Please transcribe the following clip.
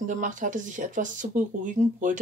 Gemacht hatte, sich etwas zu beruhigen, brüllte.